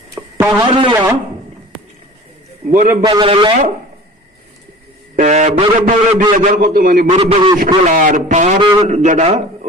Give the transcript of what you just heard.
পাহাড় লিয়া ভৈরব বাজার হলো, ভৈরব বাজারে 2000 কত মানে ভৈরব বাজার স্কুল, আর পাহাড়ের যেটা।